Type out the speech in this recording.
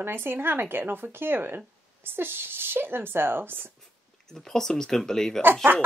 When they seen Hannah getting off with Kieran, it's just shit themselves. The possums couldn't believe it, I'm sure.